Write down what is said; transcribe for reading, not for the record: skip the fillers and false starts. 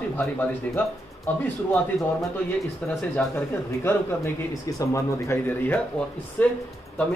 भारी बारिश देगा। अभी शुरुआती दौर में तो ये इस तरह से जाकर के रिकर्व करने की इसकी संभावना दिखाई दे रही है और इससे।